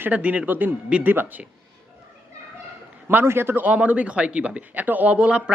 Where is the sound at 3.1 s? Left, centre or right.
Right.